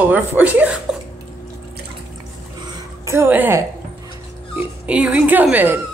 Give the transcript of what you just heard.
For you. Go ahead. You can come in.